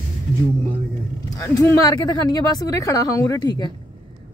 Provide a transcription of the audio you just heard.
Zoom मार के। Zoom मार के दिखानी है, बस उरे खड़ा, हाँ उरे ठीक है।